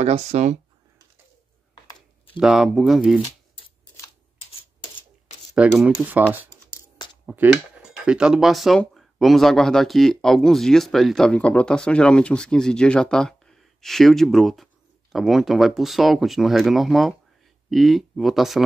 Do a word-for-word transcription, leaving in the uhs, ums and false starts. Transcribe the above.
Propagação da buganvília. Pega muito fácil, ok? Feita a adubação, vamos aguardar aqui alguns dias para ele tá vindo com a brotação. Geralmente uns quinze dias já tá cheio de broto, tá bom? Então vai pro sol, continua a rega normal e vou tá selando.